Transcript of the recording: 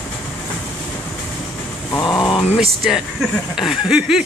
Oh, missed it.